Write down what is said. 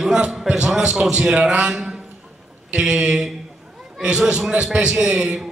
Algunas personas considerarán que eso es una especie de